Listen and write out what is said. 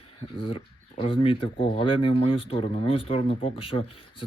Розумієте в кого, але не в мою сторону. В мою сторону поки що.